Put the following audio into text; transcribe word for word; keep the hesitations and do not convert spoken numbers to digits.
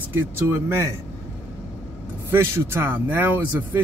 Get to it, man. Official time. Now it's official.